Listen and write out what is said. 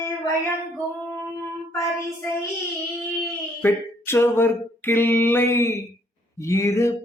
வழங்கும் பரிசை. பெற்றவர்க்கில்லை. இரு.